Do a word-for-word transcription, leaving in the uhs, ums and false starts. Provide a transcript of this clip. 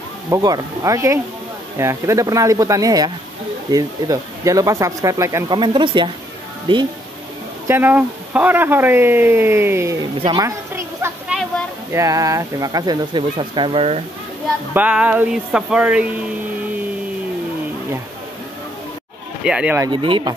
Bogor. Oke. Ya, kita udah pernah liputannya ya. Di, itu. Jangan lupa subscribe, like, and comment terus ya di channel Hora Hore bersama seribu subscriber. Ya, terima kasih untuk seribu subscriber. Bali Safari. Ya. Ya, dia lagi di pasar.